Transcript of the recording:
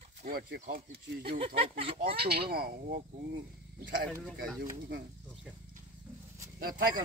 Kuv tsis qhov kuv tsis yug thaum kuv yug ob tug mas ua kuv ntshai kuv tsis kam yug. Thaij.